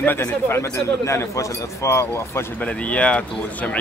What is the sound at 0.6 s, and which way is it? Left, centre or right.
Speech, left.